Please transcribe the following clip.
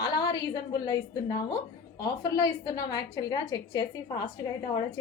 చాలా రీజనబుల్లో ఇస్తున్నాము, ఆఫర్లో ఇస్తున్నాము. యాక్చువల్గా చెక్ చేసి ఫాస్ట్గా అయితే ఆర్డర్.